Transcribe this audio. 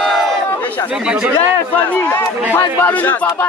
E aí, família? Faz barulho pra